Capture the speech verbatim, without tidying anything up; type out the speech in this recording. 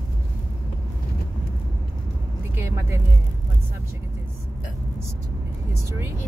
Di ke materia, what subject it is? Uh, history?